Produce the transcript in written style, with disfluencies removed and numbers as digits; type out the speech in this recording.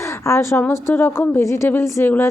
আর সমস্ত রকম ভেজিটেবলস যেগুলো।